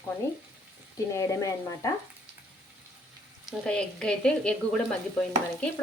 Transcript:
కొని తినేయడమే అనమాట. ఇంకా ఎగ్ అయితే ఎగ్ కూడా మగ్గిపోయింది మనకి. ఇప్పుడు.